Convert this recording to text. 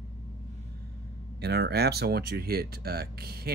And under apps, I want you to hit